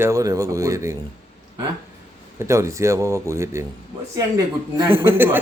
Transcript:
บ่เนี่ยว่ากูเฮ็ดเอง ฮะ เขาเจ้าสิเชื่อบ่ว่ากูเฮ็ดเอง บ่เสี่ยงเด้ กูนั่งเบิ่งอยู่